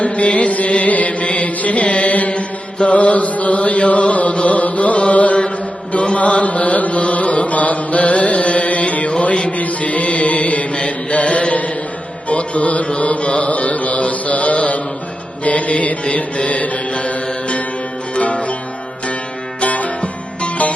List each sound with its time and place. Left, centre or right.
0.0 s music: left
2.3 s chant: left
4.4 s music: left
9.6 s music: left
10.8 s mantra: left
12.3 s music: left
13.0 s mantra: left
18.2 s music: left
19.6 s music: left